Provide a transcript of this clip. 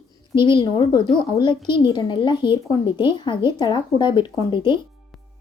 ನೀವಿಲ್ಲಿ ನೋಡ್ಬೋದು, ಅವಲಕ್ಕಿ ನೀರನ್ನೆಲ್ಲ ಹೀರ್ಕೊಂಡಿದೆ, ಹಾಗೆ ತಳ ಕೂಡ ಬಿಟ್ಕೊಂಡಿದೆ.